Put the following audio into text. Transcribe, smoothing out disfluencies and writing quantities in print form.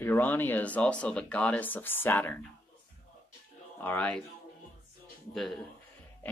Urania is also the goddess of Saturn. All right.